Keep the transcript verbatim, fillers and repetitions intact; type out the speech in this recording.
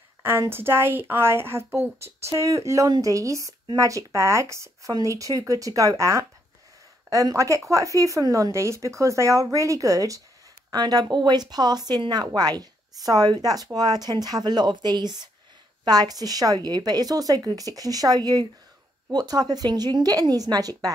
And today I have bought two Londis magic bags from the Too Good To Go app. Um, I get quite a few from Londis because they are really good and I'm always passing that way. So that's why I tend to have a lot of these bags to show you. But it's also good because it can show you what type of things you can get in these magic bags.